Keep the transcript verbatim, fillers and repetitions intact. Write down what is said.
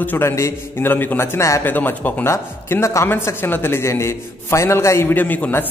చూడండి. ఇందులో మీకు నచ్చిన యాప్ ఏదో మర్చిపోకుండా కింద కామెంట్ సెక్షన్ లో తెలియజేయండి. ఫైనల్ గా ఈ వీడియో మీకు నచ్చితే.